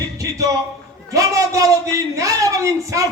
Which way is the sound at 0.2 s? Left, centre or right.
Right.